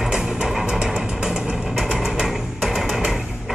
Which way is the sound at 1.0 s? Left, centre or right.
Centre.